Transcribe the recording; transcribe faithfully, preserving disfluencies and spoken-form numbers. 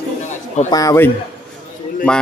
ប៉ាវិញ។